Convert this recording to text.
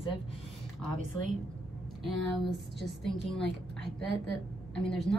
Obviously. And I was just thinking, like, I bet that, I mean, there's not